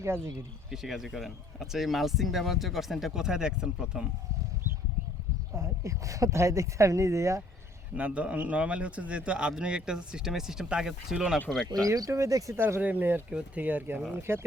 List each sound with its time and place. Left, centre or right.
0.7 s speech: centre
5.5 s speech: right
7.9 s speech: centre
11.9 s speech: right
12.5 s speech: right